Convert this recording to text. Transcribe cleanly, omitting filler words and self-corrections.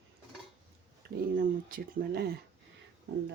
ಕ್ಲೀನಾಗಿ ಮುಚ್ಚಿಟ್ಮೇಲೆ ಒಂದು.